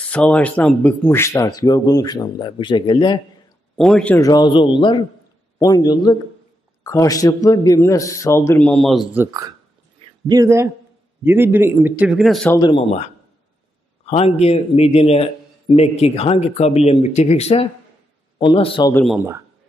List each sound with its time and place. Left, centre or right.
0.1 s speech: centre
3.7 s a man's voice: centre
12.5 s speech: centre
19.1 s a man's voice: centre